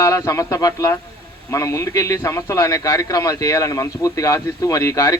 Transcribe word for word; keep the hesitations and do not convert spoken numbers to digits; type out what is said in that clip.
సంస్థ పట్ల మనం ముందుకెళ్ళి సంస్థలు అనే కార్యక్రమాలు చేయాలని మనస్ఫూర్తిగా ఆశిస్తూ మరి ఈ కార్య.